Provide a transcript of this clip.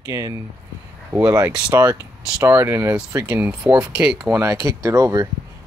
With like started in a freaking fourth kick when I kicked it over.